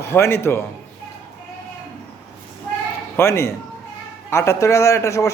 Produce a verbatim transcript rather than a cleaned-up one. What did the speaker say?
হয়নি তো, হয়নি। আটাত্তর হাজার একটা সমস্যা।